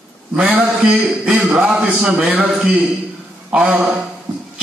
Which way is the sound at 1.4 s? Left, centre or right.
Centre.